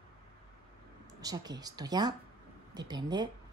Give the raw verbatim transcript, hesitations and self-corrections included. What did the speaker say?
O sea que esto ya depende.